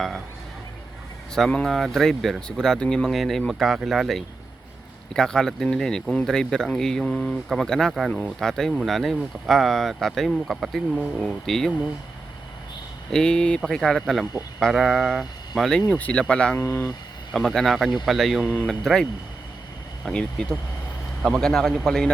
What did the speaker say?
Sa mga driver, siguradong yung mga yan ay magkakakilala eh. Ikakalat din nila yun eh. Kung driver ang iyong kamag-anakan o tatay mo, nanay mo, tatay mo, kapatid mo, o tiyo mo, eh pakikalat na lang po para malay nyo, sila pala ang kamag-anakan nyo pala yung nag-drive. Ang init dito. Kamag-anakan nyo pala yung